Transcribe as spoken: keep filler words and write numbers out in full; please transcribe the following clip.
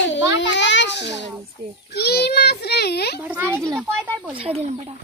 কি মাছ রে? বাটা ছেড়ে দিলাম, কয়বার বললাম? ছেড়ে দিলাম বাটা।